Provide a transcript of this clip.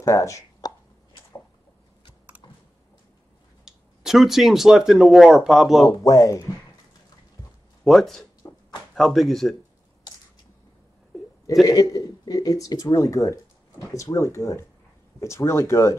Patch. Two teams left in the war, Pablo. No way. What? How big is it? It's really good. It's really good. It's really good.